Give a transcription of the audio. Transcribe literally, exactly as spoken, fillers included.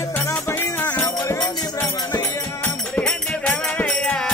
తలపైన పొరగండి బ్రహ్మణయ్య.